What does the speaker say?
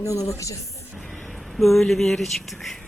Ona bakacağız. Böyle bir yere çıktık.